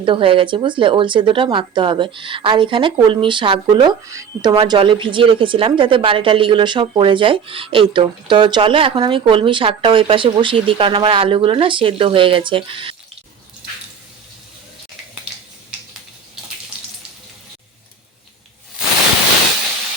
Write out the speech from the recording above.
হয়ে গেছে বুঝলে, ওল সেদ্ধটা মাখতে হবে। আর এখানে কলমি শাকগুলো তোমার জলে ভিজিয়ে রেখেছিলাম যাতে বালি টালিগুলো সব পড়ে যায়। এই তো তো চলো এখন আমি কলমি শাকটাও এই পাশে বসিয়ে দিই, কারণ আমার আলুগুলো না সেদ্ধ হয়ে গেছে।